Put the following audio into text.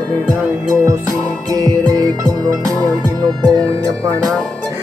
Yo seguiré con lo mío y no voy a parar.